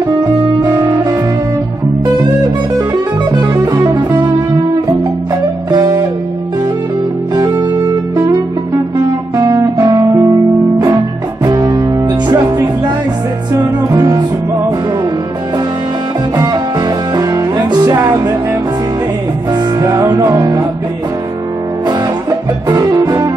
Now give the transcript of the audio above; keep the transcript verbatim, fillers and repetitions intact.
The traffic lights that turn on blue tomorrow and shine the emptiness down on my bed.